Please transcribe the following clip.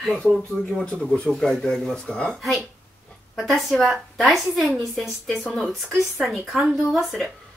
まあ、その続きもちょっとご紹介いただけますか。はい。私は大自然に接してその美しさに感動はする。